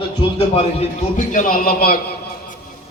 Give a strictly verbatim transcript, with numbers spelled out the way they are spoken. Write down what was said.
চলতে পারে, সেই তৌফিক যেন আল্লাহ পাক।